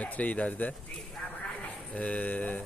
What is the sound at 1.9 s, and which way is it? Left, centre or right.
Speech, left.